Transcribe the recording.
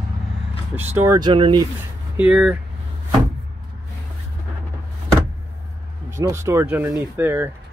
There's storage underneath here. There's no storage underneath there.